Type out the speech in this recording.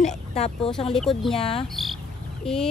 Tapos ang likod niya.